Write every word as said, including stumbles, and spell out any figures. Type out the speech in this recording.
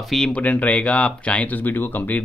काफ़ी इंपॉर्टेंट रहेगा। आप चाहें तो इस वीडियो को कंप्लीट।